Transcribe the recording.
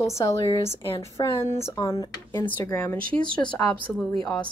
Sellers and Friends on Instagram, and she's just absolutely awesome.